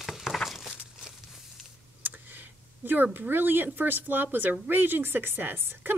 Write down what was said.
Your brilliant first flop was a raging success. Come